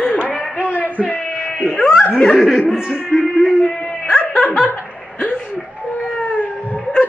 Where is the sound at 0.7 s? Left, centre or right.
Left.